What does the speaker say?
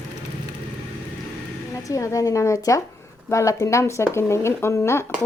ഇങ്ങനെ ചെയ്യണത് എന്തിനാണെന്ന് വെച്ചാൽ വെള്ളത്തിന്റെ അംശമൊക്കെ ഉണ്ടെങ്കിൽ ഒന്ന്.